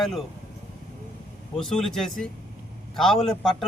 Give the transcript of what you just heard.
వసూలు చేసి కావలి పట్టణ.